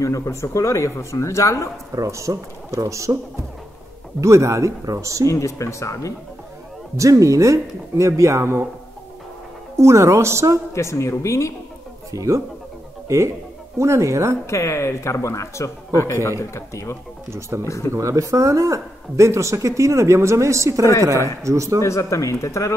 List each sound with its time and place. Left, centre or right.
0.0 s speech: left
2.0 s speech: right
4.2 s speech: right
5.3 s speech: left
7.0 s speech: right
9.8 s speech: right
10.7 s speech: left
12.1 s speech: right
14.4 s speech: left
17.3 s speech: right
17.6 s speech: left
17.9 s speech: right
21.8 s speech: left